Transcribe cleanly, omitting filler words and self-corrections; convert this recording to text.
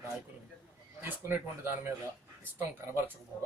నాయకులు తీసుకునేటువంటి దాని మీద ఇష్టం కనబరచకపోగా.